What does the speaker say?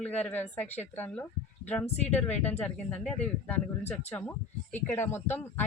గారి వ్యవసాయ క్షేత్రంలో డ్రమ్ సీడర్ వేయడం జరిగిందండి. అది దాని గురించి వచ్చాము. ఇక్కడ మొత్తం